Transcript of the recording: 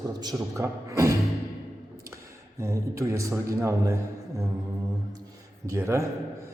Akurat przeróbka. I tu jest oryginalny Diere.